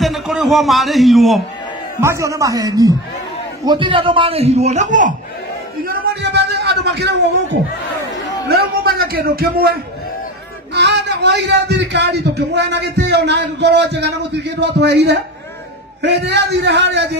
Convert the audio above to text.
Nĩ kũrĩhwo marĩhirwo, macio nĩ maheni, gũtirĩ andũ marĩhirwo. Nĩguo inyuĩ nĩ monire mbeca andũ makĩrĩhwo gũkũ. Rĩu mũmenye kĩndũ kĩmwe, anda oire thirikari tũkĩmuoya na gĩtĩo na ngoro njega na gũtirĩ kĩndũ atũheire. Hĩndĩ ĩrĩa athire harĩa.